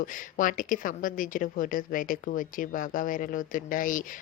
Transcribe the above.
వాటికి సంబంధించిన ఫొటోస్ బయటకు వచ్చి బాగా వైరల్ అవుతున్నాయి.